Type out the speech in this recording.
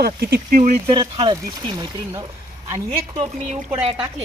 बघा किती पिवळी जरत हळद दिसती मैत्रिणींनो. आणि एक टोप मी उकडाय टाकले.